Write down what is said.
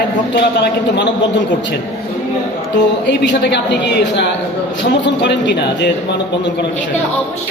ভক্তরা তারা কিন্তু মানববন্ধন করছেন, তো এই বিষয়টাকে আপনি কি সমর্থন করেন কিনা যে মানববন্ধন করার বিষয়টা? এটা অবশ্যই।